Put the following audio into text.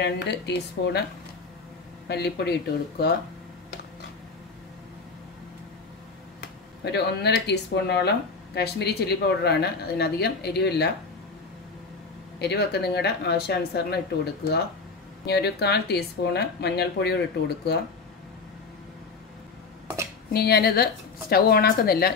2 teaspoon മല്ലിപ്പൊടി ഇട്ട് കൊടുക്കുക. ഒരു 1.5 ടീസ്പൂണോളം കാശ്മീരി ചില്ലി പൗഡറാണ്, അതിനധികം എരിവില്ല. എരിവൊക്കെ നിങ്ങളുടെ ആവശ്യാനുസരണം ഇട്ട് കൊടുക്കുക. ഇനി ഒരു 1/4 ടീസ്പൂണ് മഞ്ഞൾപ്പൊടിയോട് ഇട്ട് കൊടുക്കുക. ഇനി ഞാനിത് സ്റ്റൗ ഓണാക്കുന്നില്ല.